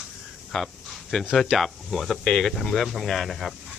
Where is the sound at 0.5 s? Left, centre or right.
Centre.